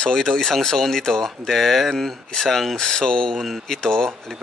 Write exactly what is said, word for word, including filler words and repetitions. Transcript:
So ito isang zone ito, then isang zone ito.